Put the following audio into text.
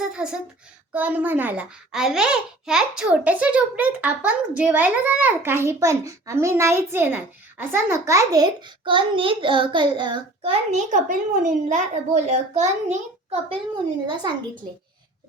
हसत कर्ण म्हणाला, "अरे, ह्या छोट्याशा झोपडीत आपण जेवायला जाणार? काही पण, आम्ही नाहीच येणार." असा नकार देत कर्णनी कपिल मुनींना सांगितले.